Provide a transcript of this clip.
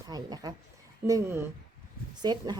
ไทยนะคะ1เซตนะคะ